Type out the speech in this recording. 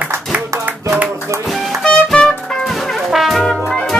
Well done, Dorothy.